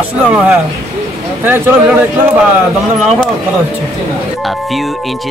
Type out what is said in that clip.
আসলে হ্যাঁ হ্যাঁ চলো ভিডিওটা দেখলাম বা দমদম নামার পর কথা হচ্ছে। A few inches.